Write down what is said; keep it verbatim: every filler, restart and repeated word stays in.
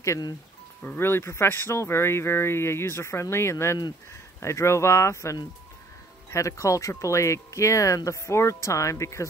And were really professional, very, very user-friendly. And then I drove off and had to call triple A again the fourth time because